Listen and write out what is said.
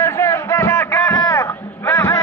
Jeunes dans la galère.